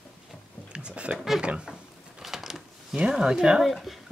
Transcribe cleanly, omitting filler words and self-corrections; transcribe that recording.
That's a thick pumpkin. Yeah, like that.